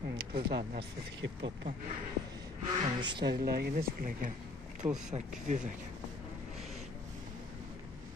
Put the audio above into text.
Qizlar narsasi kelib qolibman. Mushtarilarga necha pul ekan? 9800 ekan.